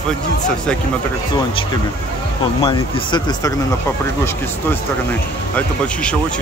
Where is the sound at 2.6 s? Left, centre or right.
Centre.